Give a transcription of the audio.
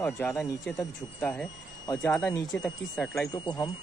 और ज़्यादा नीचे तक झुकता है, और ज़्यादा नीचे तक की सैटेलाइटों को हम